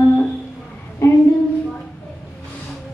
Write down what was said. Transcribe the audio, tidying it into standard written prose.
And.